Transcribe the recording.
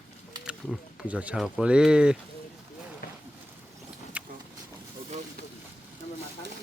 ဖုစီၤဆါလီၤကျိလံ.